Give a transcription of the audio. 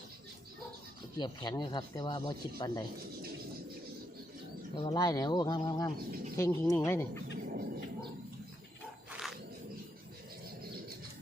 เกียบแข็งเลยครับ แต่ว่าบ่ชิดปานใด แต่ว่าไล่เนี่ยโอ้งามงามงามเข่งคิงนิ่งเลยนี่